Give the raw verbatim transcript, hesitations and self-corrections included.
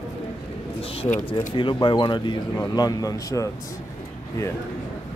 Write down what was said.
This shirt, yeah, if you buy one of these, you know, London shirts. Yeah.